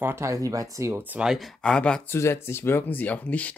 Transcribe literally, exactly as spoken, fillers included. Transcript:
Vorteil wie bei C O zwei, aber zusätzlich wirken sie auch nicht.